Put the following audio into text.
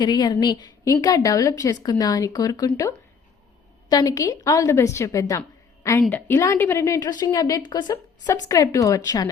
కెరియర్ని ఇంకా డెవలప్ చేసుకుందామని కోరుకుంటూ తనకి all the best చెప్పేద్దాం. అండ్ ఇలాంటి మరిన్ని ఇంట్రెస్టింగ్ అప్డేట్స్ కోసం subscribe to our channel.